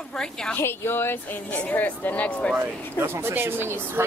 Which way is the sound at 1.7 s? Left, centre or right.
Left.